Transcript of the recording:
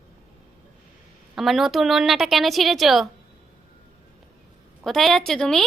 আমার নতুন ওড়নাটা কেন ছিঁড়েছো? কোথায় যাচ্ছ তুমি?